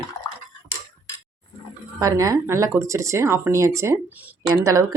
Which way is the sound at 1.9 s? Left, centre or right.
Centre.